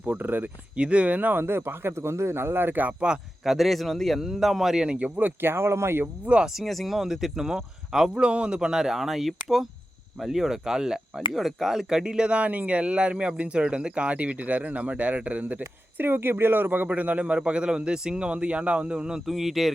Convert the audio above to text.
போட்டுறாரு. இது வேணால் வந்து பார்க்கறதுக்கு வந்து நல்லா இருக்குது. அப்பா கதிரேசன் வந்து எந்த மாதிரி எனக்கு எவ்வளோ கேவலமாக எவ்வளோ அசிங்க அசிங்கமாக வந்து திட்டணுமோ அவ்வளோவும் வந்து பண்ணார். ஆனால் இப்போது மல்லியோட கால் கடியில் தான் நீங்கள் எல்லாருமே அப்படின்னு சொல்லிட்டு வந்து காட்டி விட்டுட்டாரு நம்ம டேரக்டர் இருந்துட்டு. சரி ஓகே, இப்படியெல்லாம் ஒரு பக்கம் போயிட்டு இருந்தாலும் மறு பக்கத்தில் வந்து சிங்கம் வந்து ஏன்டா வந்து இன்னும் தூங்கிட்டே.